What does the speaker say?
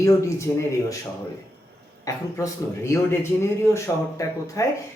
Rio de Janeiro শহরে। এখন প্রশ্ন, রিও ডি জেনেরিও শহরটা কোথায়?